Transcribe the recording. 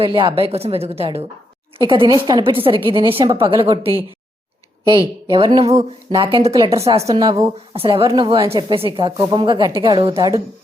వెళ్ళి ఆ అబ్బాయి కోసం వెతుకుతాడు. ఇక దినేష్ కనిపించేసరికి దినేష్ చెంప పగలగొట్టి, ఏయ్ ఎవరు నువ్వు, నాకెందుకు లెటర్స్ రాస్తున్నావు, అసలు ఎవరు నువ్వు అని చెప్పేసి ఇక కోపంగా గట్టిగా అడుగుతాడు.